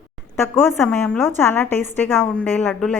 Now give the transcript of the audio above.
తక్కువ సమయంలో చాలా టేస్టీగా ఉండే లడ్డూలు.